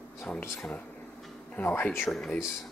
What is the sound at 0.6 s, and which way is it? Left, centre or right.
Speech, centre.